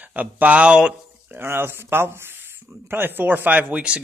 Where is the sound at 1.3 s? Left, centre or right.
Right.